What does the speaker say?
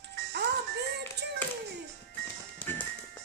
A, B, C.